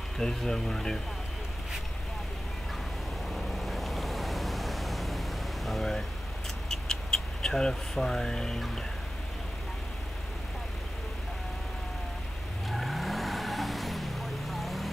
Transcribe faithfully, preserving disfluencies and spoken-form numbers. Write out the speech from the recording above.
This is what I'm gonna do. Alright. Try to find.